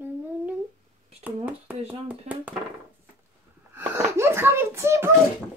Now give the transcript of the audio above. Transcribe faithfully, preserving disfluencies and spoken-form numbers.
Je te montre déjà un peu. Montre mes petits bouts.